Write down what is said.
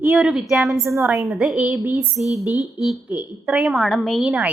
ഈ ഒരു വിറ്റാമിൻസ് എന്ന് പറയുന്നത് A, B, C, D, E, K ഇത്രയുമാണ് മെയിനായിട്ട്.